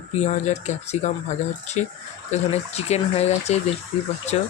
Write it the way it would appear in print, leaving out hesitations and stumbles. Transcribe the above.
পেঁয়াজ আর ক্যাপসিকাম ভাজা হচ্ছে। তো এখানে চিকেন হয়ে গেছে, দেখতেই পাচ্ছ।